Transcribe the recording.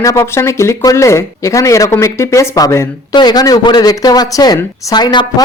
Up অপশানে click করলে এখানে এরকম একটি পেজ পাবেন। তো এখানে উপরে দেখতে পাচ্ছেন sign up for.